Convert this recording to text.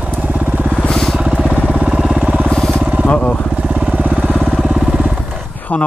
Uh-oh. Oh no.